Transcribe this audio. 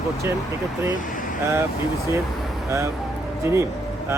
করছেন। এক্ষেত্রে বিবিসির যিনি